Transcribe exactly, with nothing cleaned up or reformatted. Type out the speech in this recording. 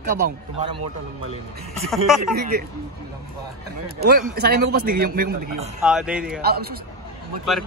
कब आऊं? तुम्हारा मोटा लंबा लेने। वो सारे मेरे को बस दिखी, मेरे को मत दिखी। हाँ दे दिया। अब पर।